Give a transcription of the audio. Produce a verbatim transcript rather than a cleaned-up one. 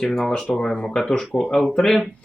Налаштовуємо катушку L три.